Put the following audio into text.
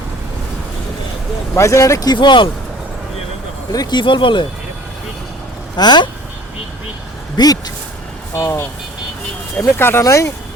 ভাইজান, এটা কি ফল? এটা কি ফল বলে? হ্যাঁ, বিট। ও, এমনি কাটা নাই?